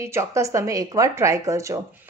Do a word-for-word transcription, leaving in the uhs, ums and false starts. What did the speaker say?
ચોક્કસ તમે એકવાર ટ્રાય કરજો.